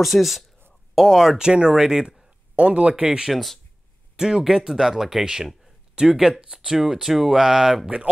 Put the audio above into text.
Forces are generated on the locations. Do you get to that location? Do you get to get